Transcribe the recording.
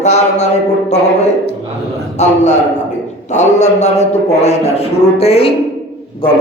কার নামে পড়তে হবে? আল্লাহর নামে। তো আল্লাহর নামে তো পড়াই না, শুরুতেই।